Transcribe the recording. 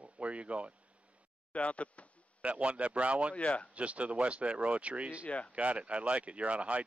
Where are you going? Down to that one, that brown one? Yeah. Just to the west of that row of trees? Yeah. Got it. I like it. You're on a high